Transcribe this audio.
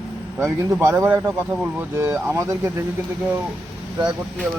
তো আমি কিন্তু বারে বারে একটা কথা বলবো যে আমাদেরকে দেখে কিন্তু কেউ ট্রাই করতে যাবে।